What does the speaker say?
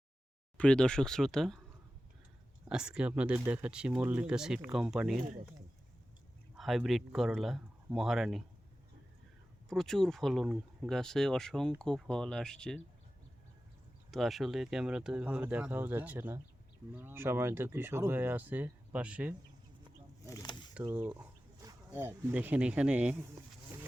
প্রিয় দর্শক শ্রোতা, আজকে আপনাদের দেখাচ্ছি মল্লিকা সিড কোম্পানির হাইব্রিড করলা মহারানী। প্রচুর ফলন, গাছে অসংখ্য ফল আসছে। তো আসলে ক্যামেরাতে ওইভাবে দেখাও যাচ্ছে না। সম্মানিত কৃষক ভাই আছে পাশে। তো দেখেন এখানে।